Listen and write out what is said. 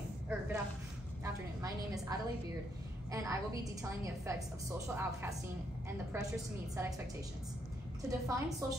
Or good afternoon. My name is Adelaide Beard, and I will be detailing the effects of social outcasting and the pressures to meet set expectations. To define social